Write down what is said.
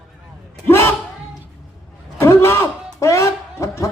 ยก ครึ่งรอบเปิดชัด